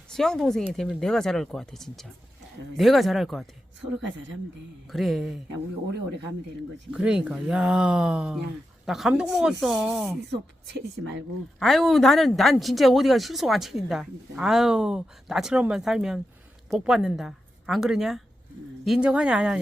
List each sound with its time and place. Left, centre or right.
0.1 s speech: centre
4.9 s speech: centre
6.9 s speech: centre
10.8 s speech: right
11.6 s speech: centre